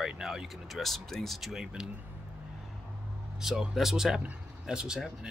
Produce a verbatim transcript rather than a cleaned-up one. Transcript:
Right now you can address some things that you ain't been. So that's what's happening. That's what's happening.